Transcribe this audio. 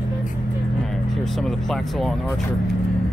All right, here's some of the plaques along Archer.